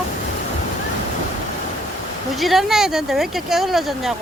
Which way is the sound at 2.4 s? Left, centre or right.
Centre.